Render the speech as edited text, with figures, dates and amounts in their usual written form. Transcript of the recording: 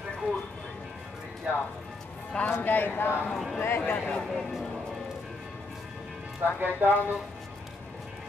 Corse, preghiamo. San Gaetano, prega per noi. San Gaetano.